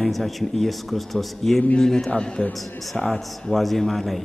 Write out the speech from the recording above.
መድኃኒታችን ኢየሱስ ክርስቶስ የሚመጣበት ሰዓት ዋዜማ ላይ።